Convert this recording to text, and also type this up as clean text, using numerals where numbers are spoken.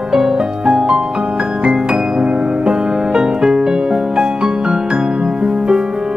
(no speech)